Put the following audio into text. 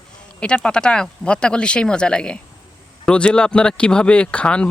এটার পাতাটা ভর্তা করলে সেই মজা লাগে। রোজেলা আপনারা কিভাবে খান?